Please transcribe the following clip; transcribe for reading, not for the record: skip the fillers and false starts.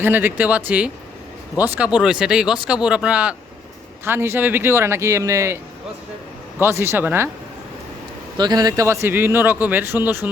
এখানে দেখতে পাচ্ছি গস কাপড় রয়েছে। এটা কি গস কাপড় আপনারা থান হিসাবে বিক্রি করেন নাকি এমনি গজ হিসাবে? না, তো এখানে দেখতে পাচ্ছি বিভিন্ন রকমের সুন্দর সুন্দর।